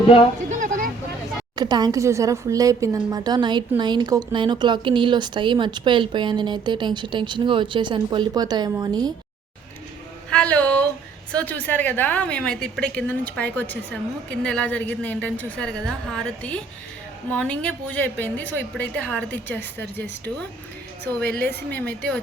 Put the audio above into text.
ఇక్కడ ట్యాంక్ చూసారా, ఫుల్ అయిపోయింది అనమాట. నైట్ 9 ఓ క్లాక్కి నీళ్ళు వస్తాయి. మర్చిపోయి వెళ్ళిపోయాను నేనైతే, టెన్షన్ టెన్షన్గా వచ్చేసాను పొల్లిపోతాయేమో అని. హలో, సో చూసారు కదా, మేమైతే ఇప్పుడే కింద నుంచి పైకి వచ్చేసాము. కింద ఎలా జరిగింది ఏంటని చూసారు కదా. హారతి మార్నింగే పూజ అయిపోయింది. సో ఇప్పుడైతే హారతి ఇచ్చేస్తారు జస్ట్. సో వెళ్ళేసి మేమైతే.